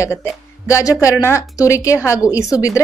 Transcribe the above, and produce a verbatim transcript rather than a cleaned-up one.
ಆಗುತ್ತೆ. ಗಜಕರ್ಣ, ತುರಿಕೆ ಹಾಗೂ ಇಸುಬಿದ್ರೆ.